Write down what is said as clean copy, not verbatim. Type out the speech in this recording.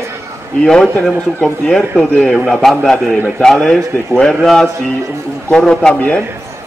Y hoy tenemos un concierto de una banda de metales, de cuerdas y un coro también.